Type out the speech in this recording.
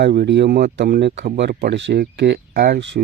આ વિડીયોમાં તમને ખબર પડશે કે આ.